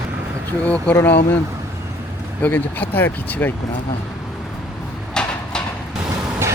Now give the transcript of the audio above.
쭉 걸어 나오면 여기 이제 파타야 비치가 있구나.